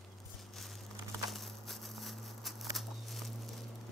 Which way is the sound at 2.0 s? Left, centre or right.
Centre.